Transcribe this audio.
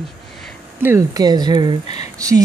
Look at her. She's